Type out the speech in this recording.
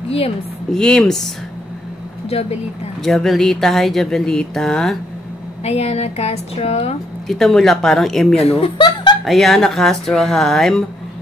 Yims. Yims. Jobelita. Jabelita, hi Jabelita. Ayana Castro. Kita mo la, parang M yan, oh. Ayana Castro, hi.